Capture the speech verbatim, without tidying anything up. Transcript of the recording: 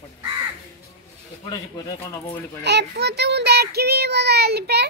ଏପଟେ ଅଛି, ପୁଅ, କ'ଣ ନବ ବୋଲି କହିଲା। ଏପଟେ ମୁଁ ଦେଖିବି। ଏଲିଫେଣ୍ଟ।